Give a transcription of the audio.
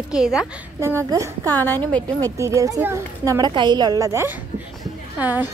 ചെയ്താൽ നിങ്ങൾക്ക് കാണാനും പറ്റും മെറ്റീരിയൽസ് നമ്മുടെ കയ്യിലുള്ളത്.